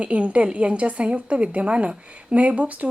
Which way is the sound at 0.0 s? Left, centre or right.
Right.